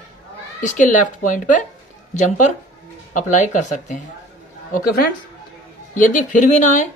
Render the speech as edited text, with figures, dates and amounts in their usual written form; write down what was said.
इसके left point पे jumper apply कर सकते हैं। ओके फ्रेंड्स, यदि फिर भी ना आए।